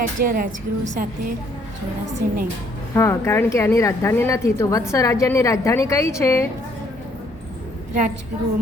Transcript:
રાજ્ય રાજગૃહ સાથે જોડાશે નહીં. હા, કારણ કે એની રાજધાની નથી. તો વત્સ રાજ્યની રાજધાની કઈ છે? રાજગૃહ.